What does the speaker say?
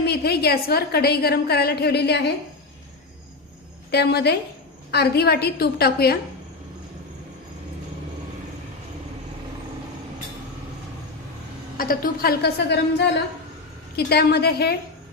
मी इथे गॅसवर कढई गरम करायला ठेवलेली आहे. त्यामध्ये अर्धी वाटी तूप टाकूया. आता तूप हलकंसं गरम झालं की त्यामध्ये हे